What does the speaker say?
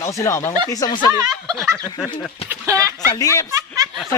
Ako sila, mangutisa mo sa lips. Sa lips! Sa